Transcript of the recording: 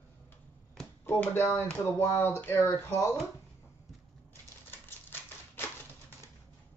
Gold medallion for the Wild, Erik Haula.